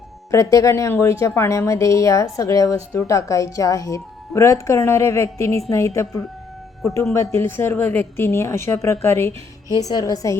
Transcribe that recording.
प्रत्येकाने आंघोळीच्या पाण्यामध्ये या सगळ्या वस्तू टाकायच्या आहेत. व्रत करणाऱ्या व्यक्तींनीच नाही तर कुटुंबातील सर्व व्यक्तींनी अशा प्रकारे हे सर्व साहित्य.